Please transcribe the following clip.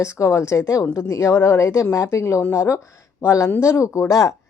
చేసుకోవాల్సి అయితే ఉంటుంది. ఎవరెవరైతే మ్యాపింగ్లో ఉన్నారో వాళ్ళందరూ కూడా.